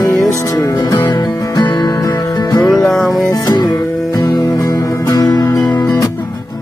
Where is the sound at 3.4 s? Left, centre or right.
Left.